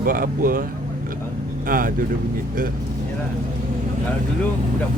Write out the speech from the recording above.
Sebab apa? Ah, tu dia bunyi. Yalah. Kalau dulu budak.